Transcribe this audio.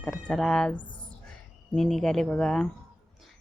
तर चला, आज मी निघाले बघा.